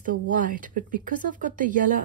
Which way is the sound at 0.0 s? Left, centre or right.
Right.